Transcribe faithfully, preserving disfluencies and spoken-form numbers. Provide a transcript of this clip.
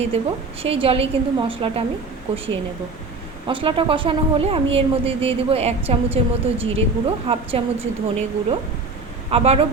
দেবো, সেই জলেই কিন্তু মশলাটা আমি কষিয়ে নেব। মশলাটা কষানো হলে আমি এর মধ্যে দিয়ে দেবো এক চামচের মতো জিরে গুঁড়ো, হাফ চামচ ধনে গুঁড়ো। আবারও।